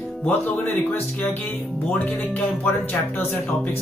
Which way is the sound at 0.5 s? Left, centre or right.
Left.